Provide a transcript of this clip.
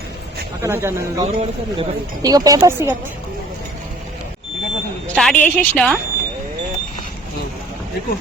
ఇక పేపర్స్ ఇక స్టార్ట్ చేసేసినావా?